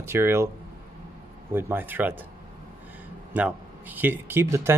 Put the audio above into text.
Material with my thread. Now keep the